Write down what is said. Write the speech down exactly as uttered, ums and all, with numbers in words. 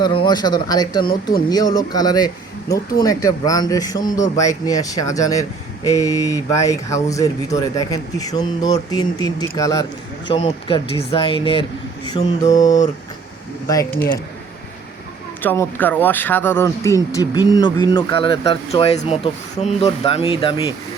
অসাধারণ আরেকটা নতুন ইয়েলো কালারে নতুন একটা ব্র্যান্ডের সুন্দর বাইক নিয়ে আসছে আজানের এই বাইক হাউসের ভিতরে। দেখেন কি সুন্দর তিন তিনটি কালার, চমৎকার ডিজাইনের সুন্দর বাইক নিয়ে, চমৎকার অসাধারণ তিনটি ভিন্ন ভিন্ন কালারের তার চয়েস মতো সুন্দর দামি দামি।